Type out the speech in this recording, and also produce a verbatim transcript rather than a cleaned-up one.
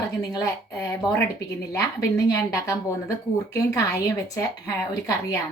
പറഞ്ഞ് നിങ്ങളെ ബോറടിപ്പിക്കുന്നില്ല. അപ്പം ഇന്ന് ഞാൻ ഉണ്ടാക്കാൻ പോകുന്നത് കൂർക്കയും കായയും വെച്ച ഒരു കറിയാണ്.